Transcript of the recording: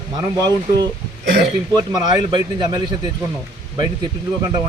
మనం బాగుంటూ next import మన oil బయట నుంచి అమెరికా తెచ్చుకుంటున్నాం, బయట నుంచి తెప్పించుకోకుండా.